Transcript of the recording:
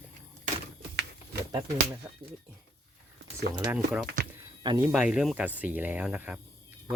เดี๋ยวแป๊บนึงนะครับ เสียงลั่นกรอบ อันนี้ใบเริ่มกัดสีแล้วนะครับ